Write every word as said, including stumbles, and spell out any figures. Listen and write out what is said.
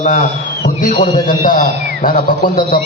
ಬುದ್ಧಿ ಕೊಡಬೇಕಂತ ನಾನು ಭಗವಂತ.